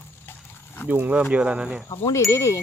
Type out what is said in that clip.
ยุงเริ่มเยอะแล้วนะเนี่ย ผักบุ้งดีดีดี。